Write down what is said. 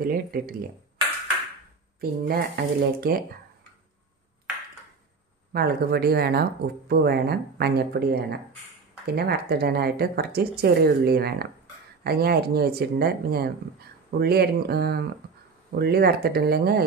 ഇതിൽ ഇട്ടിട്ടില്ല. പിന്നെ അതിലേക്ക് മുളക് പൊടി വേണം, ഉപ്പ് വേണം, മഞ്ഞൾപ്പൊടി വേണം. പിന്നെ വറുത്തിടാനായിട്ട് കുറച്ച് ചെറിയ ഉള്ളി വേണം. അത് ഞാൻ അരിഞ്ഞ് വെച്ചിട്ടുണ്ട്. പിന്നെ ഉള്ളി വറുത്തിട്ടില്ലെങ്കിൽ.